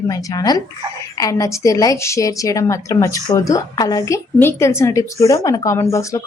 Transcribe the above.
My channel. And నచ్చితే like, share చేయడం మాత్రం మర్చిపోవద్దు. అలాగే మీకు తెలిసిన టిప్స్ కూడా మన కామెంట్ బాక్స్లో.